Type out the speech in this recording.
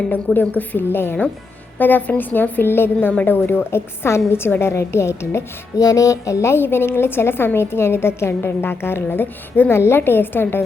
രണ്ടും കൂടി നമുക്ക് ഫില്ല് ചെയ്യണം. അപ്പോൾ അതാ ഫ്രണ്ട്സ്, ഞാൻ ഫില്ല് ചെയ്ത് നമ്മുടെ ഒരു എഗ് സാൻഡ്വിച്ച് ഇവിടെ റെഡി ആയിട്ടുണ്ട്. ഞാൻ എല്ലാ ഈവനിങ്ങിലും ചില സമയത്ത് ഞാനിതൊക്കെയാണ് ഉണ്ടാക്കാറുള്ളത്. ഇത് നല്ല ടേസ്റ്റാണ് കേട്ടോ.